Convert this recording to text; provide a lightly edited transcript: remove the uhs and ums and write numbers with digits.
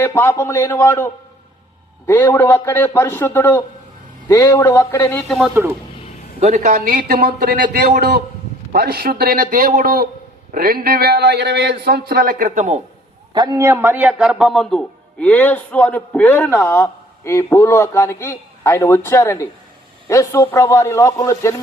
పాపము లేనివాడు, దేవుడు ఒక్కడే పరిశుద్ధుడు, దేవుడు ఒక్కడే నీతిమంతుడు. కనుక నీతిమంతుడైన దేవుడు, పరిశుద్ధుడైన దేవుడు 2025 సంవత్సరాల క్రితము కన్య మరియ గర్భమందు యేసు అను పేరున ఈ భూలోకానికి ఆయన వచ్చారండి. యేసు ప్రభువారి లోకంలో.